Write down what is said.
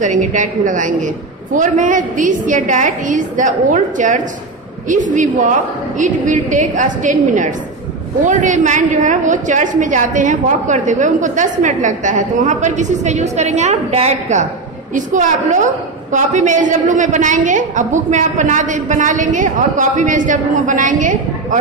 करेंगे, डैट में लगाएंगे। 4 में है दिस या that is the old church, if we walk it will take us 10 minutes। Old man जो है वो चर्च में जाते हैं वॉक करते हुए, उनको 10 मिनट लगता है, तो वहाँ पर किस चीज़ का यूज़ करेंगे आप, डैट का। इसको आप लोग कॉपी में SW में बनाएंगे, अब बुक में आप बना लेंगे और कॉपी में SW में बनाएंगे और।